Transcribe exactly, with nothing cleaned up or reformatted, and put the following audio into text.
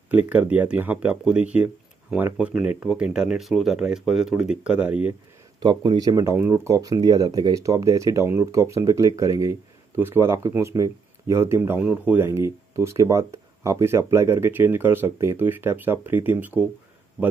Click कर दिया है। तो यहाँ पे आपको देखिए हमारे फ़ोन में network internet slow चल रहा है, इस वजह से थोड़ी दिक्कत आ रही है। तो आपको नीचे में डाउनलोड का ऑप्शन दिया जाता है गाइस। तो आप जैसे डाउनलोड के ऑप्शन पे क्लिक करेंगे तो उसके बाद आपके फ़ोन में यह थीम डाउनलोड हो जाएंगी। तो उसके बाद आप इसे अप्लाई करके चेंज कर सकते हैं। तो इस टाइप से आप फ्री थीम्स को।